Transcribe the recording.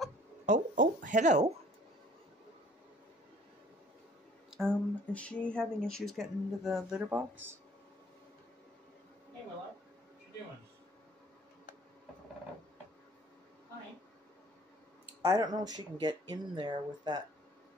Oh, hello. Is she having issues getting into the litter box? Hey, Willow. What you doing? Hi. I don't know if she can get in there with that.